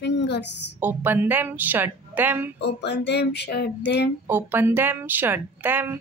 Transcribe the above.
Fingers. Open them, shut them. Open them, shut them. Open them, shut them.